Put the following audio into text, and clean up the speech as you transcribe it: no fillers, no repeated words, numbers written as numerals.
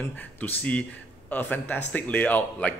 To see a fantastic layout like